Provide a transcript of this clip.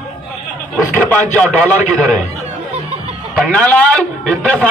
उसके पास जाओ, डॉलर किधर है? पन्नालाल इतने।